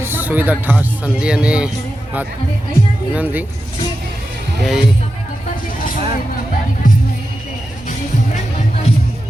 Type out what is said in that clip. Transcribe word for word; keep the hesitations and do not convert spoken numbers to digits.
સુવિધા ઠાસ સંધિ અને વાત વિનંતી કે.